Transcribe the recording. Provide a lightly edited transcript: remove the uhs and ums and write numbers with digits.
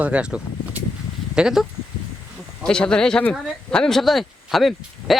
থেকে আসলো দেখেন তো। এই সাবধানে, এই হামিম, হামিম সাবধানে, হামিম। এই।